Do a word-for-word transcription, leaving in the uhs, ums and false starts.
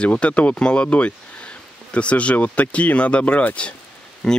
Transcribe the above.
Вот это вот молодой Т С Ж. Вот такие надо брать. Не